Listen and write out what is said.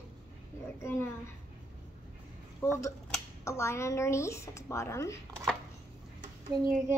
You're gonna fold a line underneath at the bottom. Then you're